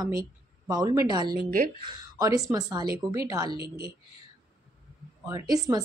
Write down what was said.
हम एक बाउल में डाल लेंगे और इस मसाले को भी डाल लेंगे। और इस